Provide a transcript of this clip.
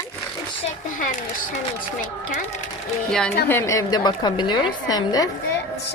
Bu çiçek de hem hem içmekken. Yani hem evde bakabiliyoruz hem de Hem de.